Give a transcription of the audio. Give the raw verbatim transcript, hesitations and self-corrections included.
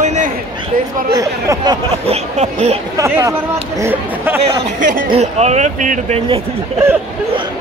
देश बर्बाद कर रखा, देश बर्बाद कर। और मैं पीट देंगे।